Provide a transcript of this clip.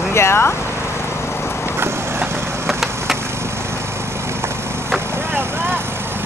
Yeah.